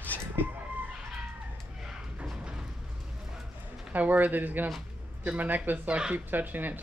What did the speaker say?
I worry that he's going to get my necklace, so I keep touching it.